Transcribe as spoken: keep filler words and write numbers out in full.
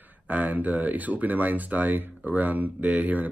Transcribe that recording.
And uh, he's sort of been a mainstay around there here in the